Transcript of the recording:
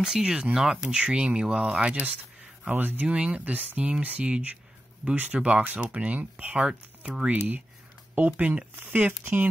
Siege has not been treating me well. I was doing the Steam Siege booster box opening, part 3, opened 15